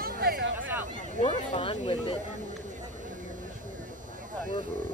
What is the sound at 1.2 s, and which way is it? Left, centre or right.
Speech, left.